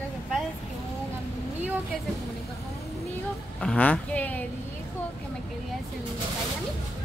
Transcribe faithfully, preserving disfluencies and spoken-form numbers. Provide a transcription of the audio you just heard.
Lo que pasa es que hubo un amigo que se comunicó conmigo. Ajá. Que dijo que me quería hacer un detalle a mí.